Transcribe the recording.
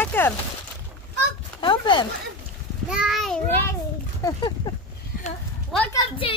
Lekker. Help him. Welcome to.